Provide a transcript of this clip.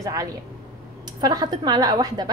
عالية. فأنا حطيت معلقه واحدة.